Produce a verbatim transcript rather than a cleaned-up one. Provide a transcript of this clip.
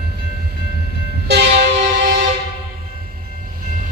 (no speech)